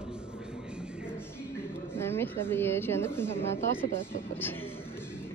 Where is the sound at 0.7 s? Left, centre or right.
Centre.